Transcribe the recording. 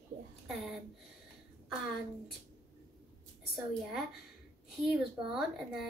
And so yeah, he was born, and then.